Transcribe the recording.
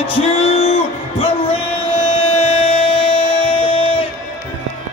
Parade!